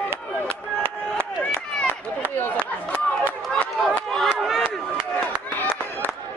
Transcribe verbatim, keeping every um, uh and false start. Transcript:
With the wheels on.